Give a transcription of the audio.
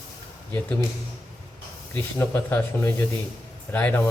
যে তুমি কৃষ্ণ কথা শুনে যদি রায়।